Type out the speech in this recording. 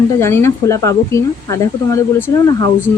জানি না খোলা পাবো কি না। আর দেখো তোমাদের বলেছিলাম না হাউজিং।